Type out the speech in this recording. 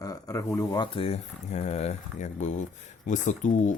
Регулювати якби висоту.